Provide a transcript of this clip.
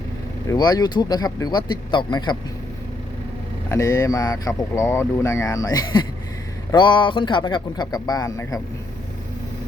หรือว่า YouTube นะครับ หรือว่า TikTok นะครับ อันนี้มาขับหกล้อดูหน้างานหน่อย รอคนขับนะครับ คนขับกลับบ้านนะครับ